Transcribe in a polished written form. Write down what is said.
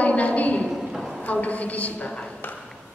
Aina hii hautufikishi pahali.